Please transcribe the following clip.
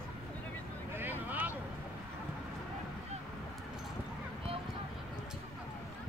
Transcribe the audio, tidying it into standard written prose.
Venga, vamos.